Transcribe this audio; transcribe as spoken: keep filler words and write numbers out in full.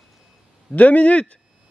Deux minutes.